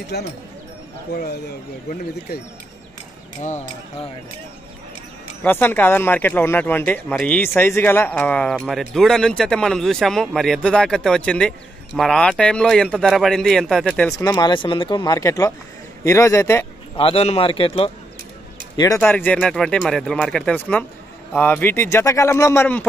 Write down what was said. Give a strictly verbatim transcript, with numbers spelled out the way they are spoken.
ఇట్లాను గుండె మిదిక్కాయి. ప్రస్తుతానికి ఆదోని మార్కెట్లో ఉన్నటువంటి మరి ఈ సైజు గల మరి దూడ నుంచి అయితే మనం చూసాము. మరి ఎద్దు దాకైతే వచ్చింది. మరి ఆ టైంలో ఎంత ధర పడింది ఎంత అయితే తెలుసుకుందాం ఆలస్యం ఎందుకు. మార్కెట్లో ఈరోజు అయితే ఆదోని మార్కెట్లో ఏడో తారీఖు జరిగినటువంటి మరి ఎద్దుల మార్కెట్ తెలుసుకుందాం. వీటి జతకాలంలో మనం.